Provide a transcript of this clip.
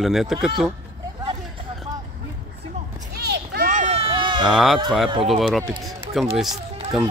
Ленета, като... Това е по-добър опит към 20, към